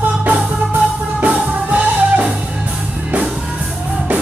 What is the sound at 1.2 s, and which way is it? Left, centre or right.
Music, right.